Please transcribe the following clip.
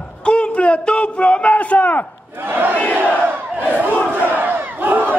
¡Cumple tu promesa!